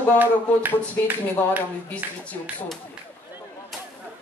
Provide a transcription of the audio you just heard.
Goro kot pod Svetimi gorami v Bistrici ob Sotli.